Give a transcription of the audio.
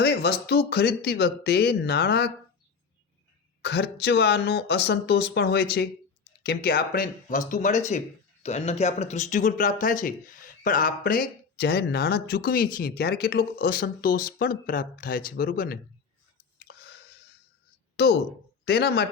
હવે વસ્તુ ખરીદતી વખતે નાણાં ખર્ચવાનો અસંતોષ પણ હોય છે, કેમ કે આપણે વસ્તુ મળે છે તો એનાથી આપણે તુષ્ટિગુણ પ્રાપ્ત થાય છે, પણ આપણે જ્યારે નાણાં ચૂકવીએ છીએ ત્યારે કેટલોક અસંતોષ પણ પ્રાપ્ત થાય છે, બરાબર ને? તો તેના માટે.